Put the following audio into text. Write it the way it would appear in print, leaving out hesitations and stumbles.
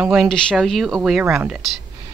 I'm going to show you a way around it.